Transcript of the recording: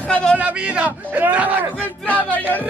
Dejado la vida! ¡Entrada con entrada y el